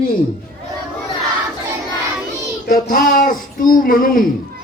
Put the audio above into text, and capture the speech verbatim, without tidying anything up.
तथास्तु म्हणून.